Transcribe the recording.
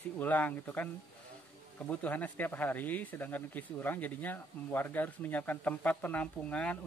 Isi ulang itu kan kebutuhannya setiap hari, sedangkan isi ulang jadinya warga harus menyiapkan tempat penampungan.